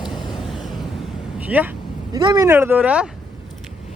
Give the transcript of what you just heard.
ಯಾ, ಇದೇ ಮೀನು ಹೇಳ್ದವ್ರ?